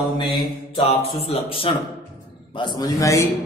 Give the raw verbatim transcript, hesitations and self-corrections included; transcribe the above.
में चाक्षुष लक्षण। बात समझ में आई?